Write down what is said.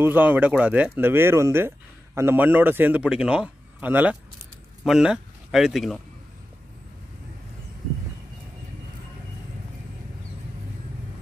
லூஸாகவும் விடக்கூடாது. இந்த வேர் வந்து அந்த மண்ணோடு சேர்ந்து பிடிக்கணும். அதனால் மண்ணை அழுத்திக்கணும்.